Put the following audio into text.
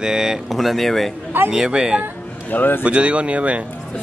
De una nieve. Ay, nieve. Ya lo Pues yo digo nieve.